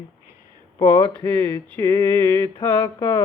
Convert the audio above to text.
পথে চেয়ে থাকা।